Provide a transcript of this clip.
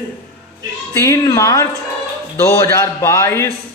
3 मार्च 2022।